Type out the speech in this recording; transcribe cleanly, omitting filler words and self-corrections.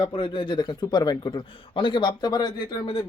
কাপড়ের যে দেখেন super fine cotton. অনেকে ভাবতে পারে যে এটার মধ্যে।